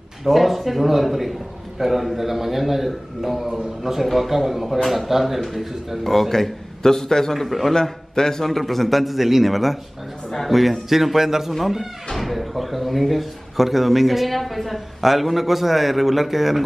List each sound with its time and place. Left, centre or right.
0.2 s a man's voice: centre
6.8 s a man's voice: centre
7.3 s speech: centre
7.7 s a man's voice: centre
8.5 s a man's voice: centre